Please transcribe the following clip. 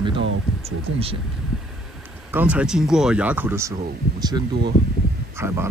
没到左贡县。刚才经过垭口的时候，5000多海拔。